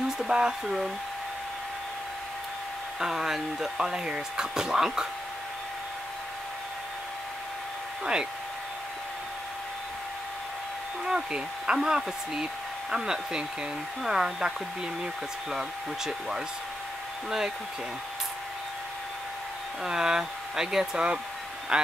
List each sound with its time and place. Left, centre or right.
0.3 s speech: centre
3.0 s speech: centre
8.0 s speech: centre
11.1 s speech: centre
16.1 s speech: centre
19.8 s speech: centre